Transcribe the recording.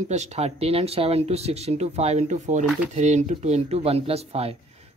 Plus 13 and 7 into 6 into 5 into 4 into 3 into 2 into 1 plus 5.